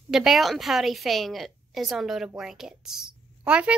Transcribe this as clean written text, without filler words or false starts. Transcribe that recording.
The bear and Patty thing is under the blankets. I think.